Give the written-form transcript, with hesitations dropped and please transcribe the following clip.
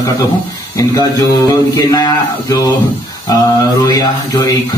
करता हूँ। इनका जो उनके नया जो रोया जो एक।